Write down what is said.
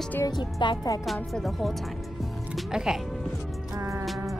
Deer keep backpack on for the whole time. Okay.